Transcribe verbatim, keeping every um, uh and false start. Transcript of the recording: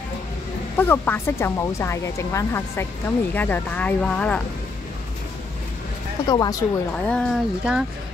不過白色就冇晒嘅，剩翻黑色。咁而家就大把啦。不過話說回來啦，而家。